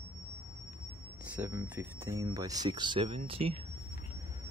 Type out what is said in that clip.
715 by 670.